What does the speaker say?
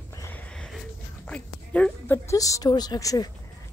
But this store is actually.